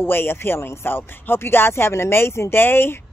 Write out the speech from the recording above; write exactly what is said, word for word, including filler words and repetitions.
Way of healing. So hope you guys have an amazing day.